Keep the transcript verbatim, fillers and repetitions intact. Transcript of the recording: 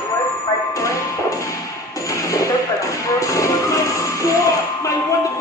My store, my wonderful.